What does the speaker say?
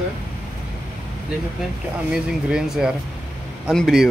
देख सकते हैं क्या अमेजिंग ग्रेन्स है यार, अनबिलीवेबल।